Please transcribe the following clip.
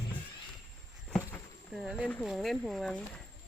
เออเล่นห่วงเล่นห่วง